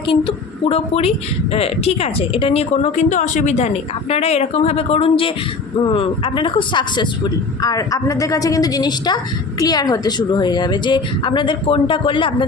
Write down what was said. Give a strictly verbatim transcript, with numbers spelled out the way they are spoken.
কিন্তু পুরোপুরি ঠিক আছে, এটা নিয়ে কোনো কিন্তু অসুবিধা নেই। আপনারা এরকমভাবে করুন যে আপনারা খুব সাকসেসফুল, আর আপনাদের কাছে কিন্তু জিনিসটা ক্লিয়ার হতে শুরু হয়ে যাবে যে আপনাদের কোনটা করলে আপনাদের।